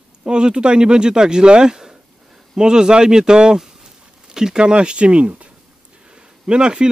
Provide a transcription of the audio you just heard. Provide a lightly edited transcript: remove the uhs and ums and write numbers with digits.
Może tutaj nie będzie tak źle. Może zajmie to kilkanaście minut. My na chwilę.